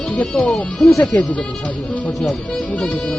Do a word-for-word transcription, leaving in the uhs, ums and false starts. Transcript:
이게 또 궁색해지거든, 사실. 솔직하게. 궁색해지는.